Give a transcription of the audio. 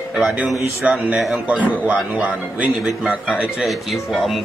Awurade nhyira no na ɛnkɔ so waano waano. Wei na ebɛtumi aka ɛkyerɛ atiefoɔ a wɔn.